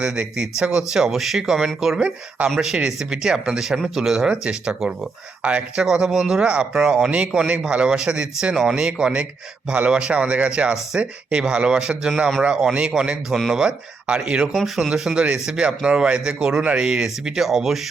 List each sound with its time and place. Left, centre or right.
0.0 s a man's voice: centre
2.0 s a man's voice: centre
14.5 s a man's voice: centre